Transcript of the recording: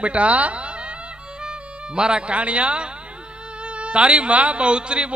બેટા, મારા કાણિયા, તારી માં બહુચરી.